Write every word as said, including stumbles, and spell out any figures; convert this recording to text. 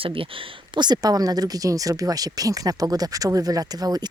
Sobie posypałam, na drugi dzień zrobiła się piękna pogoda, pszczoły wylatywały i